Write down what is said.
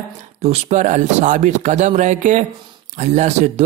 तो उस पर साबित कदम रह के अल्लाह से।